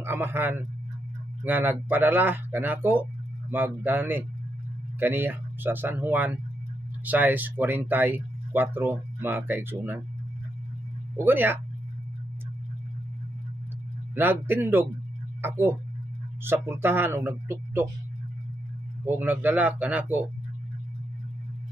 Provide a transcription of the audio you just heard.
Amahan nga nagpadala kanako magdani kaniya, sa San Juan 6:44, mga kaigsuonan. Ug unya, nagtindog ako sa pultahan ug nagtuktok, ug nagdala kanako.